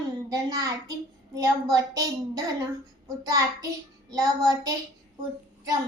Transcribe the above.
धनार्थी लभते धनं पुत्रार्थी लभते पुत्रम्.